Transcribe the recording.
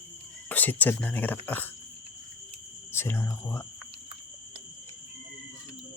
Pusit sad na nagatak. Silang nakuha.